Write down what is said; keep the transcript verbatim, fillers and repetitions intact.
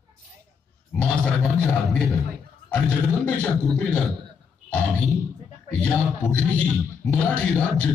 मासाहेबांच्या आज्ञेनं आणि जगदंबेच्या कृपेनं आम्ही या पुढेही मराठी राज्य.